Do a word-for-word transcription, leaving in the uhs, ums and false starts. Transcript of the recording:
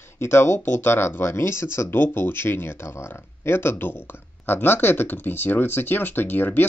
Итого полтора-два месяца до получения товара. Это долго. Однако это компенсируется тем, что Gearbest.